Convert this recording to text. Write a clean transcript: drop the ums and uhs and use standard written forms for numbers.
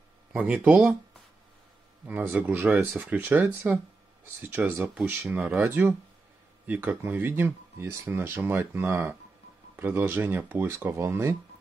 Магнитола. Она загружается, включается. Сейчас запущено радио. И как мы видим, если нажимать на продолжение поиска волны,